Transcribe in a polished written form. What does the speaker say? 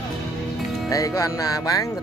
Đây có anh bán.